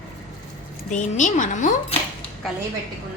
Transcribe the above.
దీన్ని మనము కలియబెట్టుకున్న.